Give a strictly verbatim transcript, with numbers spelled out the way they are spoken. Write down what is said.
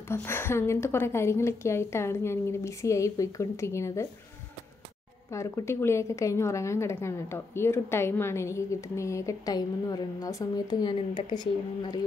അപ്പം അങ്ങനത്തെ കുറേ കാര്യങ്ങളൊക്കെ ആയിട്ടാണ് ഞാനിങ്ങനെ ബിസിയായി പോയിക്കൊണ്ടിരിക്കുന്നത്. പാറുക്കുട്ടി കുളിയൊക്കെ കഴിഞ്ഞ് ഉറങ്ങാൻ കിടക്കാണ് കേട്ടോ. ഈ ഒരു ടൈമാണ് എനിക്ക് കിട്ടുന്ന ഏക ടൈമെന്ന് പറയുന്നത്. ആ സമയത്ത് ഞാൻ എന്തൊക്കെ ചെയ്യണമെന്നറിയോ?